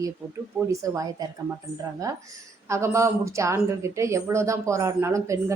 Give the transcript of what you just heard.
போட்டு போலீஸை வாயை திறக்க மாட்டேன்றாங்க. அகம்பாவம் பிடிச்ச ஆண்கள்கிட்ட எவ்வளோ தான் போராடினாலும் பெண்கள்.